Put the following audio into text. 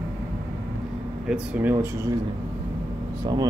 Это все мелочи жизни. Самое